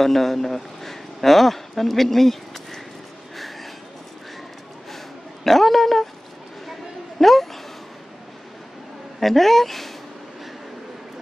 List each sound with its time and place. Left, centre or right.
0.0 s speech: centre
4.9 s a sound: centre
9.2 s speech: centre